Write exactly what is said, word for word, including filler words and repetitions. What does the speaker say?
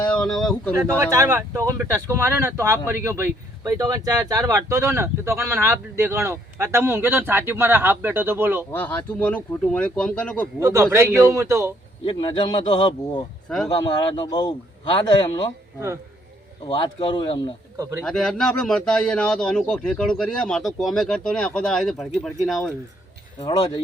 અને હવે શું કરવું મારે? તો ચાર વાર તો કણ ટસકો માર્યો ને તો હાફ મરી ગયો ભાઈ. પછી તો કણ ચાર ચાર વાટતો હતો ને તો તો કણ મને હાફ દેખાણો. આ તમે ઊંઘ્યો તો ને છાતી પર મારા હાફ બેઠો તો બોલો. હવે સાચું માનું ખોટું મને કોમ કરે કોઈ ભૂવો તો ગભરાઈ ગયો હું તો. એક નજરમાં તો હ ભૂવો ગોગા મહારાજનો બહુ હાદ હે એમનો. વાત કરું એમને. ગભરાઈ. હા તો યાદ ના આપણે મળતા આવીએ, ના હોય તો આનું કોક ઠેકાણું કરીએ. મારે તો કોમે કરતો નહીં, આખો દાડો આવીને ભડકી ભડકી ના આવે. હળો જઈએ.